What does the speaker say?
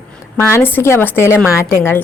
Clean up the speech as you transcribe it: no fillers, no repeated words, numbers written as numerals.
മാനസികാവസ്ഥയിലെ മാറ്റങ്ങൾ.